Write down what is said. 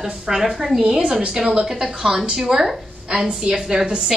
The front of her knees, I'm just going to look at the contour and see if they're the same.